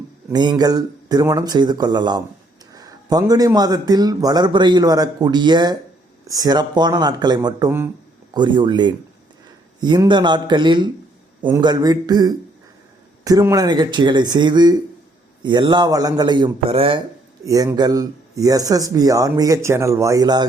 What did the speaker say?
நீங்கள் திருமணம் செய்து கொள்ளலாம். பங்குனி மாதத்தில் வளர்பிறையில் வரக்கூடிய சிறப்பான நாட்களை மட்டும் கூறியுள்ளேன். இந்த நாட்களில் உங்கள் வீட்டு திருமண நிகழ்ச்சிகளை செய்து எல்லா வளங்களையும் பெற எங்கள் எஸ்எஸ்பி ஆன்மீக சேனல் வாயிலாக.